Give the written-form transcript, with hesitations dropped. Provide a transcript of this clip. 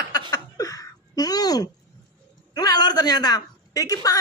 Enak, Lur, ternyata. Iki.